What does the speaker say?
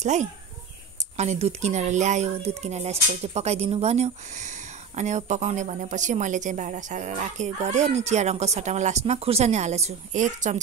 अनि दुध किनेर ल्यायो, दुध किनेर ल्याइसकेपछि पकाइदिनु भन्यो। अनि अब पकाउने भनेपछि मैले चाहिँ भाँडासाँडा राखेँ गरेँ। अनि चिया रङको सट्टामा लास्टमा खुर्सानी हालेको छु एक चम्चा।